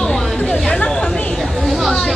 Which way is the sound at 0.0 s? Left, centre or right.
Centre.